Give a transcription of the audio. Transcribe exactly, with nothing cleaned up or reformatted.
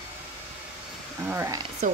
All right, so